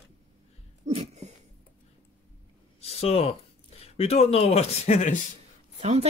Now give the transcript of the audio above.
So, we don't know what's in it. Sounds